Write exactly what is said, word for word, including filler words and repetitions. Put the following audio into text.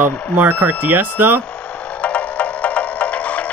Mario Kart D S though.